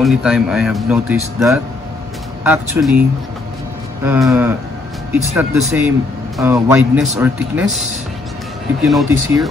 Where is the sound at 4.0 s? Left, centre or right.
Centre.